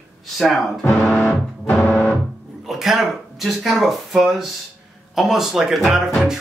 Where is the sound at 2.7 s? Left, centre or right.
Centre.